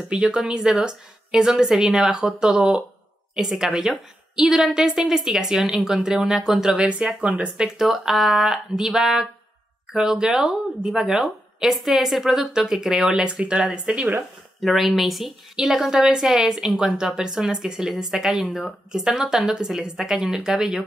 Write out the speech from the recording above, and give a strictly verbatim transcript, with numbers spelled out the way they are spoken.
Cepillo con mis dedos, es donde se viene abajo todo ese cabello. Y durante esta investigación encontré una controversia con respecto a Diva Curl Girl, DivaGirl. Este es el producto que creó la escritora de este libro, Lorraine Macy, y la controversia es en cuanto a personas que se les está cayendo, que están notando que se les está cayendo el cabello.